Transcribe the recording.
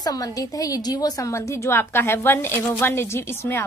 संबंधित है, ये जीवों संबंधित जो आपका है वन्य एवं वन्य जीव, इसमें।